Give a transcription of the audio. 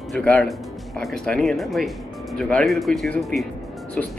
जुगाड़ पाकिस्तानी है ना भाई, जुगाड़ भी तो कोई चीज़ होती है। सुस्त।